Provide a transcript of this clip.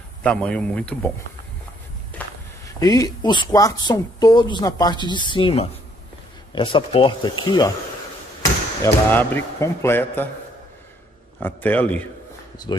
Tamanho muito bom. E os quartos são todos na parte de cima. Essa porta aqui, ó, ela abre completa até ali. Os dois.